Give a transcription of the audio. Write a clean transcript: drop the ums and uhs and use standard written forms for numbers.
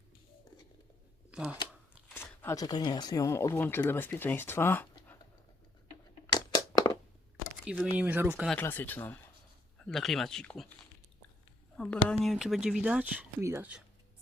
No. A czekaj, nie, ja sobie ją odłączę dla bezpieczeństwa. I wymienimy żarówkę na klasyczną. Dla klimaciku. Dobra, nie wiem, czy będzie widać. Widać.